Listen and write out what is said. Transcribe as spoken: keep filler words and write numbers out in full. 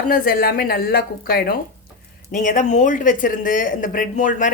Corners எல்லாமே நல்லா cook ஆகிடும். நீங்கள் எதாவது மோல்டு வச்சுருந்து இந்த ப்ரெட் மோல்டு மாதிரி.